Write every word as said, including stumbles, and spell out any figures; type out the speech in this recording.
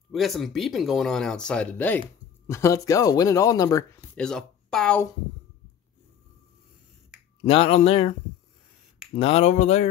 We got some beeping going on outside today. Let's go. Win it all number is a foul. Not on there. Not over there.